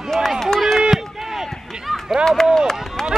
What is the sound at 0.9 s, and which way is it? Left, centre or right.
Run, centre.